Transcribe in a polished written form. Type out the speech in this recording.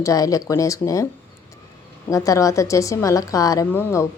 Oil ఎక్కువ వేసుకునే. ఇంకా తర్వాత వచ్చేసి మళ్ళీ కారము, ఇంకా ఉప్పు.